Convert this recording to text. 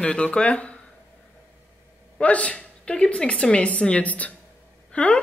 Knödel, gell? Was? Da gibt's nichts zum Essen jetzt. Hm?